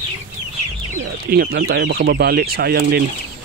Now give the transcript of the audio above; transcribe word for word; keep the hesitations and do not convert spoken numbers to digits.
At ingat lang tayo, baka mabali, sayang din.